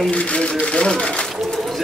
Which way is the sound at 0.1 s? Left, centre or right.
Left.